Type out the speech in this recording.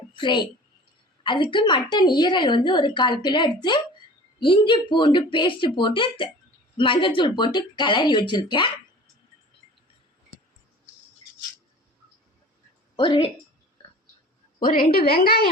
Fry. அதுக்கு mutton ஈரல் வந்து ஒரு 1/4 கிலோ எடுத்து இஞ்சி பூண்டு பேஸ்ட்டு போட்டு மஞ்சத்தூள் போட்டு கிளறி வச்சுருக்கேன். ஒரு 2 வெங்காயம்.